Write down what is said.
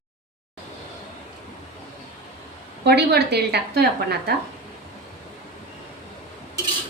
पडीभर तेल टाकतोय आपण आता.